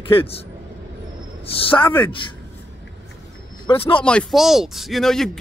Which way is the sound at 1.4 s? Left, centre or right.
Left.